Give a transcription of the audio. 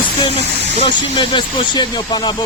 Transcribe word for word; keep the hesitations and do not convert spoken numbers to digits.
Z tym prosimy bezpośrednio pana.